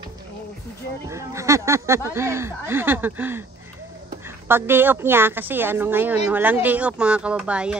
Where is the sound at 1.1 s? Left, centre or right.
Centre.